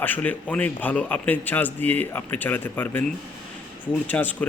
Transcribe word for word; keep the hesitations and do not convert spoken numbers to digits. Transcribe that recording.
আসলে অনেক ভালো। আপনি চার্জ দিয়ে আপনি চালাতে পারবেন, ফুল চার্জ করে।